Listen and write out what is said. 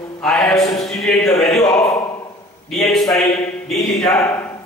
I have substituted the value of dx by d theta.